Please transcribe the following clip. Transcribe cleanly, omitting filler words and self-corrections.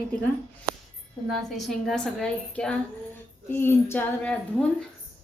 माहिती का? पुन्हा असे शेंगा सगळ्या इतक्या 3-4 वेळा धुवून.